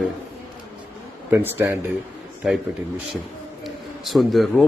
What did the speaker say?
Pen stand, typewriting machine. So இந்த.